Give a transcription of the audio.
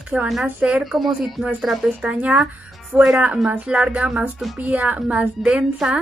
Que van a hacer como si nuestra pestaña fuera más larga, más tupida, más densa.